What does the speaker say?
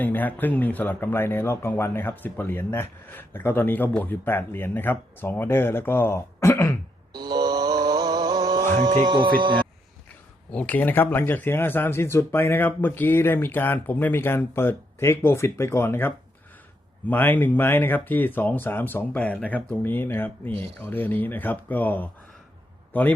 หนึ่งนะฮะครึ่งหนึ่งสำหรับกำไรในรอบกลางวันนะครับ10กว่าเหรียญนะแล้วก็ตอนนี้ก็บวกอยู่ 8 เหรียญนะครับ2ออเดอร์แล้วก็ take profit นะ โอเคนะครับ หลังจากเสียงอาซานสิ้นสุดไปนะครับ เมื่อกี้ผมได้มีการเปิด take profit ไปก่อนนะครับ ไม้หนึ่งไม้นะครับที่2328นะครับ ตรงนี้นะครับนี่ออเดอร์นี้นะครับ ก็ ตอนนี้